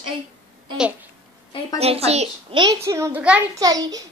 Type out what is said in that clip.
Ej, ej, ej, pazi, Znači, padiš. Nećemo drugarica i.